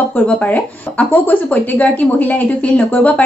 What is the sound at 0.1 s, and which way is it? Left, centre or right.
Speech, left.